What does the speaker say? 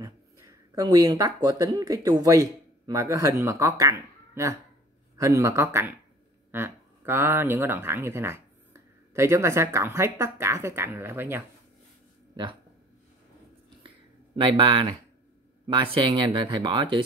Cái nguyên tắc của tính cái chu vi mà cái hình mà có cạnh nha, hình mà có cạnh, có những cái đoạn thẳng như thế này thì chúng ta sẽ cộng hết tất cả cái cạnh lại với nhau. Được. Đây 3 này, 3 sen nha, thầy bỏ chữ.